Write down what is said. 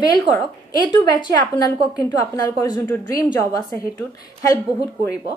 Avail কৰক। এইটো বেটছে আপোনালোকক কিন্তু আপোনালোকৰ যোনটো ড্ৰিম জব আছে, সেইটোত হেল্প বহুত কৰিব।